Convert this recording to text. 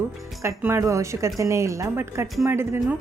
Cut ಮಾಡುವ ಅವಶ್ಯಕತೆಯೇ ಇಲ್ಲ. ಬಟ್ ಕಟ್ ಮಾಡಿದ್ರೂ.